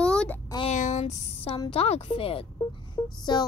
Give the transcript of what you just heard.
And some dog food. So